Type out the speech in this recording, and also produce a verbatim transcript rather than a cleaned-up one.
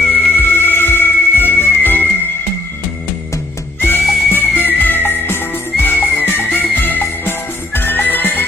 (no speech)